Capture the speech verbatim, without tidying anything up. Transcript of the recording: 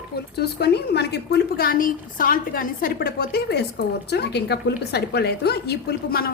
చూసుకొని మనకి పులుపు కానీ సాల్ట్ కానీ సరిపడిపోతే వేసుకోవచ్చు. నాకు ఇంకా పులుపు సరిపోలేదు. ఈ పులుపు మనం.